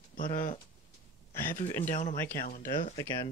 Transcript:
But I have it written down on my calendar. Again,